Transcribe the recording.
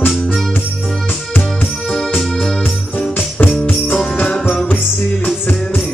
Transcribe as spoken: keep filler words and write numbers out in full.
Когда повысили цены.